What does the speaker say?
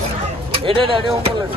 எடு எடு, அப்படியே உங்கள்.